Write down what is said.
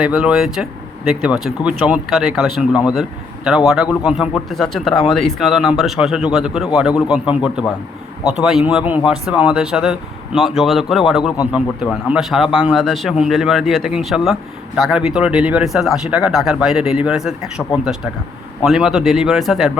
Level রয়েছে, দেখতে পাচ্ছেন খুবই চমৎকার এই কালেকশনগুলো আমাদের। যারা অর্ডারগুলো কনফার্ম করতে চাচ্ছেন, তারা আমাদের স্ক্রিনে দেওয়া নাম্বারে সরাসরি যোগাযোগ করে অর্ডারগুলো কনফার্ম করতে পারেন, অথবা ইমো এবং হোয়াটসঅ্যাপ আমাদের সাথে যোগাযোগ করে অর্ডারগুলো কনফার্ম করতে পারেন। আমরা সারা বাংলাদেশে হোম ডেলিভারি দিয়ে থাকি ইনশাল্লাহ। ঢাকার ভিতরে ডেলিভারি চার্জ 80 টাকা, ঢাকার বাইরে ডেলিভারি চার্জ 150 টাকা। অনলি মাত্র delivery charge advance.